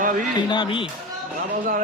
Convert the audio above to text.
ထိန်လာပြီ။